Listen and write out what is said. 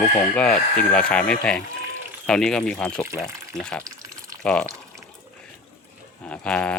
ลุงหงก็จึงราคาไม่แพง เท่านี้ก็มีความสุขแล้วนะครับ ก็ พา